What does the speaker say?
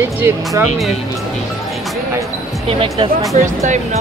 Legit, promise. Hey, make that First time na.